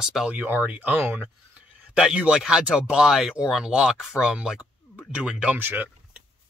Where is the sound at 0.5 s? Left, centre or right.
Right.